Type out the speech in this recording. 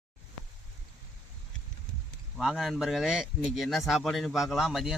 வாங்க நண்பர்களே, இன்னைக்கு என்ன சாப்பாடுன்னு பார்க்கலாம். மதியம்.